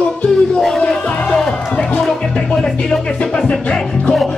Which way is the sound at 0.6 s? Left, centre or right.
Centre.